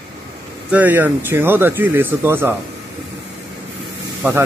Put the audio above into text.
这样前后的距离是多少？把它。